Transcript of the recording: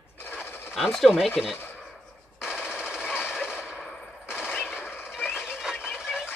I'm still making it.